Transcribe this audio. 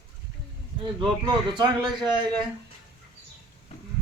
ए, झोपलो होतो चांगलंच आहे काय.